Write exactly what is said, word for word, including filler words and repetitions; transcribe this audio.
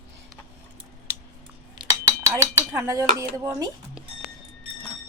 আর একটু ঠান্ডা জল দিয়ে দেবো আমি।